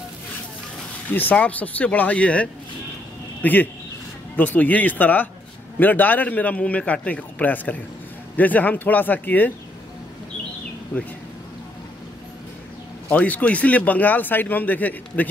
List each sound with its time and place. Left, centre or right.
1.1 s speech: centre
13.1 s speech: centre